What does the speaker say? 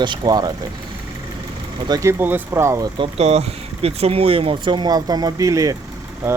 Шкварити. Отакі були справи. Тобто, підсумуємо, в цьому автомобілі.